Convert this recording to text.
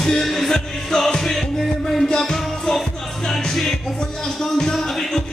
Les années On est les mêmes qu'avant, sauf nostalgique. On voyage dans le temps. Avec nos